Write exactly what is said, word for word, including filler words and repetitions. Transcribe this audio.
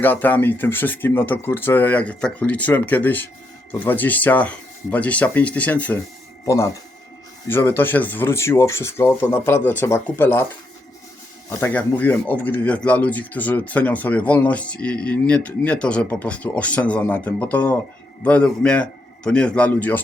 Agregatami i tym wszystkim, no to kurczę, jak tak liczyłem kiedyś, to dwadzieścia, dwadzieścia pięć tysięcy ponad. I żeby to się zwróciło wszystko, to naprawdę trzeba kupę lat. A tak jak mówiłem, off-grid jest dla ludzi, którzy cenią sobie wolność i, i nie, nie to, że po prostu oszczędza na tym, bo to według mnie to nie jest dla ludzi.